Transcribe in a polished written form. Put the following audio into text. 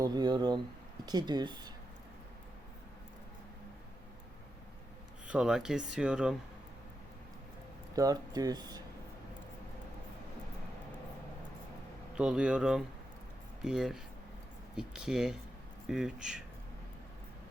Doluyorum. 2 düz. Sola kesiyorum. 4 düz. Doluyorum. 1 2 3.